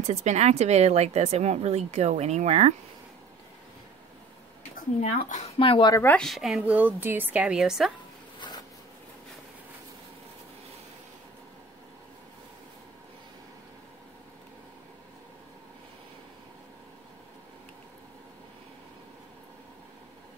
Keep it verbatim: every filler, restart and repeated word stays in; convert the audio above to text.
Once it's been activated like this, it won't really go anywhere. Clean out my water brush and we'll do Scabiosa.